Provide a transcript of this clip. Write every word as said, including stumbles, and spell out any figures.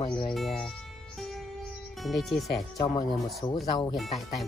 Mọi người đến đây chia sẻ cho mọi người một số rau hiện tại tại.